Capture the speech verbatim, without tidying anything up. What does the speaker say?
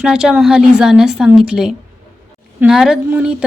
कृष्णाच्या महाली जाण्यास सांगितले. नारद मुनी.